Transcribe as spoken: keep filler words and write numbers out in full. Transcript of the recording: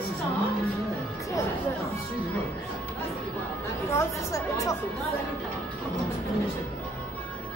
Look, look. I was just at the top.